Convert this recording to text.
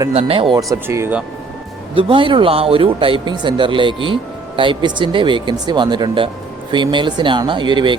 ഉടൻ തന്നെ വാട്സപ്പ് ചെയ്യുക. ദുബായിലുള്ള ഒരു ടൈപ്പിംഗ് സെൻറ്ററിലേക്ക് ടൈപ്പിസ്റ്റിൻ്റെ വേക്കൻസി വന്നിട്ടുണ്ട്. ഫീമെയിൽസിനാണ് ഈ ഒരു.